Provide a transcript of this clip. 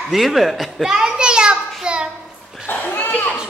Değil mi? Ben de yaptım.